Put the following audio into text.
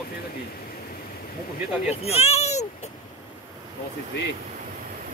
Vocês aqui. O Mucugê tá ali assim, ó. Pra vocês verem.